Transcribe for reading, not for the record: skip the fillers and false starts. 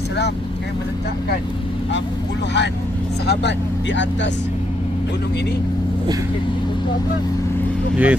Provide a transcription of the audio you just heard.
Salam yang meletakkan puluhan sahabat di atas gunung ini. Untuk apa? ये।